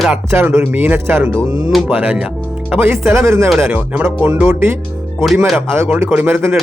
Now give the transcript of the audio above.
ഒരു അച്ചാറുണ്ട്, ഒരു മീനച്ചാറുണ്ട്, ഒന്നും പറയാനില്ല. അപ്പോൾ ഈ സ്ഥലം വരുന്നത് എവിടെ അറിയോ? നമ്മുടെ കൊണ്ടോട്ടി കൊടിമരം, അതായത് കൊണ്ടോട്ടി കൊടിമരത്തിന്റെ.